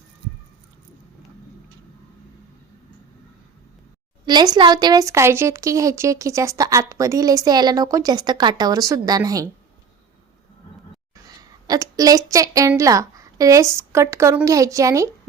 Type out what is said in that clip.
लेस लावते वेळेस काळजी इतकी घ्यायची आहे की जास्त आतमध्ये लेस यायला नको, जास्त काटावर सुद्धा नाही. लेसच्या एंडला लेस कट करून घ्यायची आणि.